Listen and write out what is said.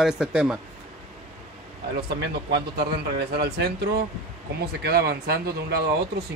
Este tema. Ahí lo están viendo cuánto tarda en regresar al centro, cómo se queda avanzando de un lado a otro sin